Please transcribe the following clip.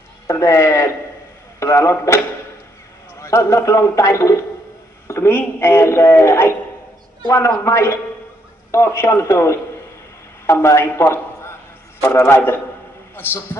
The a lot better. Not long time with me, and I one of my options, so some important for the rider.